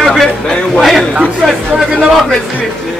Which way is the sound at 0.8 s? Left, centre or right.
Centre.